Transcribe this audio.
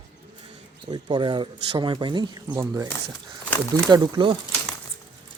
ওই পরে আর সময় পাইনি, বন্ধ হয়ে গেছে। তো দুইটা ঢুকলো।